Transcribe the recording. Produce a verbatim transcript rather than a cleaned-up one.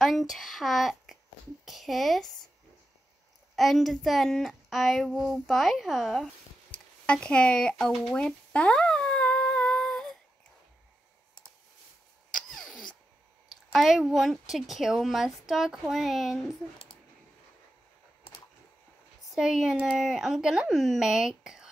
Untack Kiss, and then I will buy her. Okay, we're back. I want to kill my star coins. So, you know, I'm gonna make